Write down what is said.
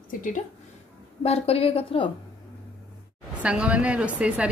ସିଟିଟା ବାହାର କରିବେ ଏକାଥର। ଆଉ ସାଙ୍ଗମାନେ, ରୋଷେଇ ସାରି।